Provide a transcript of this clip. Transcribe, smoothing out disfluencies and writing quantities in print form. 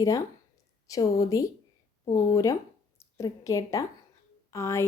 ചോതി, Pooram, തൃക്കേട്ട, ആയില്യം.